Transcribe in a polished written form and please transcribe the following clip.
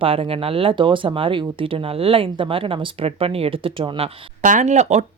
பாருங்கள், நல்லா தோசை மாதிரி ஊற்றிட்டு நல்லா இந்த மாதிரி நம்ம ஸ்ப்ரெட் பண்ணி எடுத்துட்டோன்னா பேனில்.